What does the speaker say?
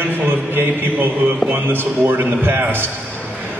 Handful of gay people who have won this award in the past.